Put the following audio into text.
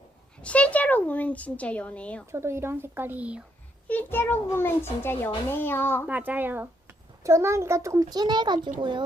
실제로 보면 진짜 연해요. 저도 이런 색깔이에요. 실제로 보면 진짜 연해요. 맞아요. 전화기가 조금 진해가지고요.